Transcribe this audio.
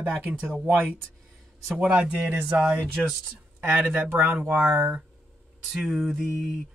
Back into the white. So what I did is I just added that brown wire to the